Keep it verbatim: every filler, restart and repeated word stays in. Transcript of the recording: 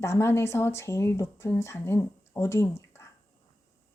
남한에서 제일 높은 산은 어디입니까?